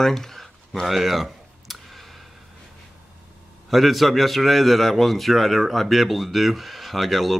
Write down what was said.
I did something yesterday that I wasn't sure I'd be able to do. I got a little